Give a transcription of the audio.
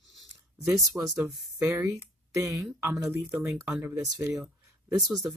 This was the very thing. I'm going to leave the link under this video. This was the